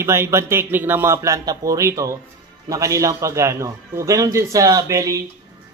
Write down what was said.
Iba-ibang technique ng mga planta po rito na kanilang pag-ano. Ganun din sa belly.